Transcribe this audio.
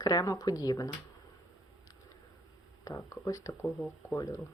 Кремоподібна. Так, ось такого кольору.